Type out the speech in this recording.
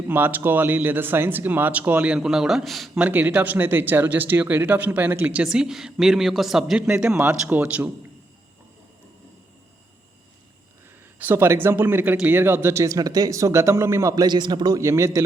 మార్చుకోవాలి లేదా సైన్స్కి మార్చుకోవాలి అనుకున్నా కూడా మనకి ఎడిట్ ఆప్షన్ అయితే ఇచ్చారు. జస్ట్ ఈ యొక్క ఎడిట్ ఆప్షన్ పైన క్లిక్ చేసి మీరు మీ యొక్క సబ్జెక్ట్ని అయితే మార్చుకోవచ్చు. So for example మీరు ఇక్కడ క్లియర్గా అబ్జర్వ్ చేసినట్టయితే, సో గతంలో మేము అప్లై చేసినప్పుడు ఎంఏ తెలుగు.